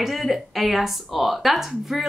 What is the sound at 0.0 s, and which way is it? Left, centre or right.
Speech, centre.